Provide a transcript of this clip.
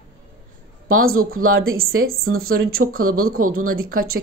Bazı okullarda ise sınıfların çok kalabalık olduğuna dikkat çeken